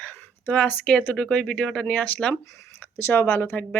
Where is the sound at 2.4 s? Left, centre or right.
Left.